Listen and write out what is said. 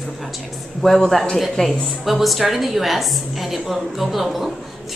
For projects. Where will that take place? Well, we'll start in the U.S. and it will go global.